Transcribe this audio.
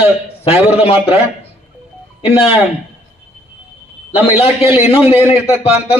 ಸಾಹೇಬ್ರದ ಮಾತ್ರ. ಇನ್ನ ನಮ್ಮ ಇಲಾಖೆಯಲ್ಲಿ ಇನ್ನೊಂದು ಏನಿರ್ತಪ್ಪ ಅಂತ.